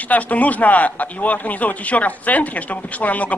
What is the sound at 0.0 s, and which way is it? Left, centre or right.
A man's voice, left.